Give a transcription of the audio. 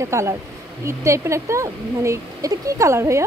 Colour it টাইপের একটা, মানে এটা কি কালার ভাইয়া?